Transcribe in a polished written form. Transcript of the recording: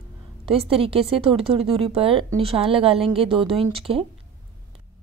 तो इस तरीके से थोड़ी थोड़ी दूरी पर निशान लगा लेंगे 2-2 इंच के।